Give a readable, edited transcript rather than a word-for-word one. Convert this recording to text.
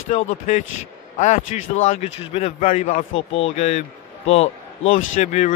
Still on the pitch. I had to use the language because it's been a very bad football game. But love Sim.